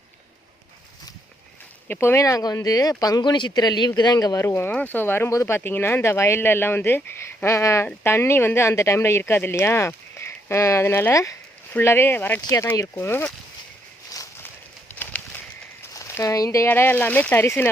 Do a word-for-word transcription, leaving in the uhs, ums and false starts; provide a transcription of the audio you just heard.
எப்போவுமே நாங்கள் வந்து பங்குனி சித்திரை லீவுக்கு தான் இங்கே வருவோம். ஸோ வரும்போது பார்த்திங்கன்னா இந்த வயல்ல எல்லாம் வந்து தண்ணி வந்து அந்த டைமில் இருக்காது இல்லையா? அதனால் ஃபுல்லாகவே வறட்சியாக தான் இருக்கும். இந்த இடம் எல்லாமே தரிசு.